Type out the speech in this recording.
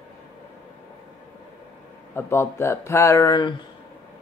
about that pattern.